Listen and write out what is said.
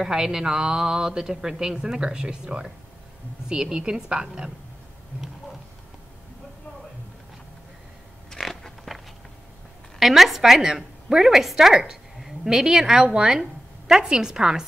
Hiding in all the different things in the grocery store. See if you can spot them. I must find them. Where do I start? Maybe in aisle 1? That seems promising.